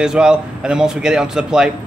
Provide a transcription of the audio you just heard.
As well, and then once we get it onto the plate,